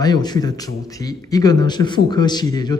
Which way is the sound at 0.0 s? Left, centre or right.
Centre.